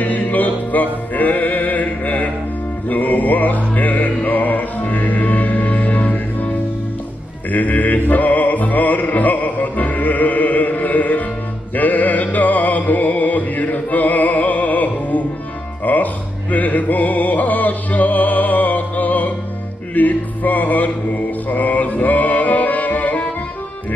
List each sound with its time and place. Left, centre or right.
0.0 s music: left
7.5 s a sound: left
8.1 s music: left